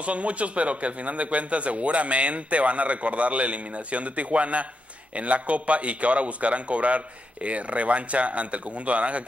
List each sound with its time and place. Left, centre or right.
0.0 s speech: right